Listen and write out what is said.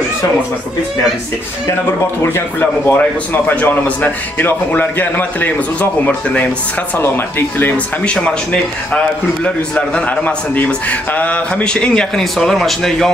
Все можно купить, приобрести. Yana bir bor tug'ilgan kunlar muborak bo'lsin opajonimizni. Ilohim, ularga nima tilaymiz? Uzoq umr tilaymiz, sihat salomatlik tilaymiz. Hamisha mana shunday kulgular yuzlaridan arimasin deymiz. Hamisha eng yaqin insonlar mana shunday yon.